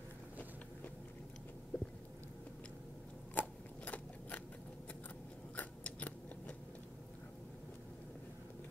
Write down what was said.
(no speech)